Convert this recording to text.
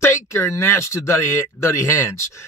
Take your nasty, dirty, dirty hands.